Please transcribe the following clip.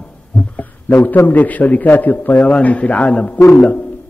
لو تملك شركات الطيران في العالم كلها.